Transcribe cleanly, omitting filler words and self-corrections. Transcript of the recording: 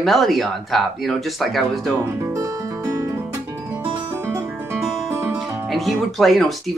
Melody on top, you know, just like I was doing. And he would play, you know, Steve.